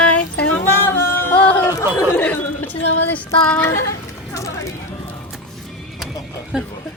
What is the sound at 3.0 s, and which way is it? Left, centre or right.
Music, centre.